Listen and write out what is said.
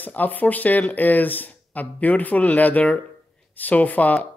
Up for sale is a beautiful leather sofa.